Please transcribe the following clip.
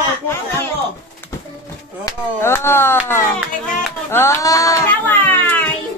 Oh. Oh. Laway.